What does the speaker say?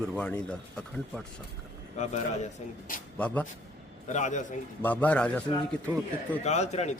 گربانی دا اکھنڈ پاٹھ صاحب کرنا۔ بابا راجہ سنگھ جی۔ بابا راجہ سنگھ جی۔ بابا راجہ سنگھ جی کتھوں کتھوں؟ کال چرانی۔